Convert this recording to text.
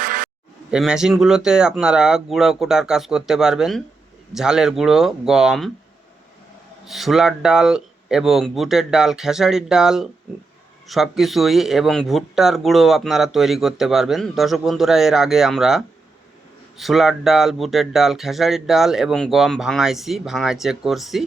এই মেশিনগুলোতে আপনারা গুঁড়ো কোটার কাজ করতে পারবেন। ঝালের গুঁড়ো, গম, ছোলার ডাল এবং বুটের ডাল, খেসারির ডাল সব কিছুই এবং ভুট্টার গুঁড়ো আপনারা তৈরি করতে পারবেন। দর্শক বন্ধুরা, এর আগে আমরা ছোলার ডাল, বুটের ডাল, খেসারির ডাল এবং গম ভাঙাইছি, ভাঙাই চেক করছি।